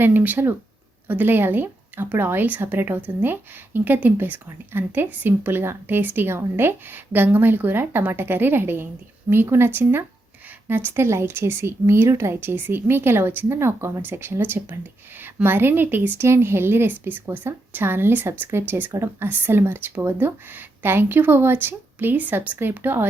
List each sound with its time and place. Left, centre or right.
0.0 s speech: right